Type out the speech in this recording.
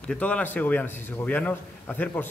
De todas las segovianas y segovianos hacer posible.